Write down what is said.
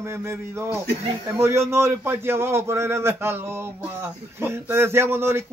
Me olvidó. Se murió Nori parte abajo, pero era de la loma. Le decíamos Nori.